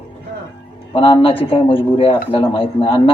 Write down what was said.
पण अण्णाची काय मजबुरी आहे आपल्याला माहीत नाही. अण्णा.